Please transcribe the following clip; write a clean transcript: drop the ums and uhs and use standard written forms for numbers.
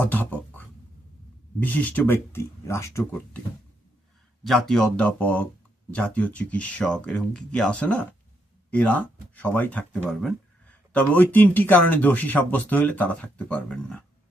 অধ্যাপক, বিশিষ্ট ব্যক্তি রাষ্ট্র কর্তৃক, জাতীয় অধ্যাপক, জাতীয় চিকিৎসক, এরকম কি কি আছে না, এরা সবাই থাকতে পারবেন। তবে ওই তিনটি কারণে দোষী সাব্যস্ত হলে তারা থাকতে পারবেন না।